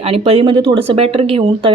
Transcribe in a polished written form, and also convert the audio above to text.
आणि पळीमध्ये थोडंसं बॅटर घेऊन.